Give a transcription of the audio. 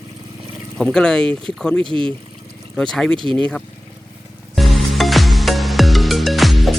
ผมก็เลยคิดค้นวิธี โดยใช้วิธีนี้ครับ